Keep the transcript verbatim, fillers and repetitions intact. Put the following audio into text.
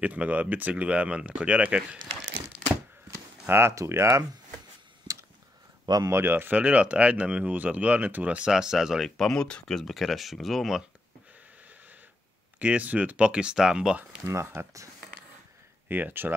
Itt meg a biciklivel mennek a gyerekek. Hátulján van magyar felirat, egynemű húzott garnitúra, száz százalék pamut, közben keressünk zoomot. Készült Pakisztánba. Na hát, ilyet se.